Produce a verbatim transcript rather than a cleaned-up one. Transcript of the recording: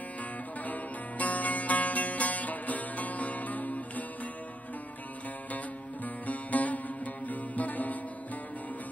(no speech)